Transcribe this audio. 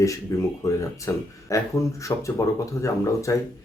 দেশ বিমুখ হয়ে যাচ্ছেন। এখন সবচেয়ে বড় কথা যে আমরাও চাই।